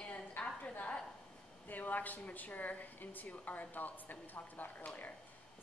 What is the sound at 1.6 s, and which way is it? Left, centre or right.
A woman's voice, left.